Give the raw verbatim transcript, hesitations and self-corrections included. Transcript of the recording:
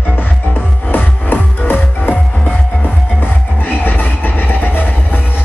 (no speech)